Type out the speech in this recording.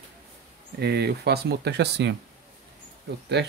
Eu faço meu teste assim, ó. Eu testo.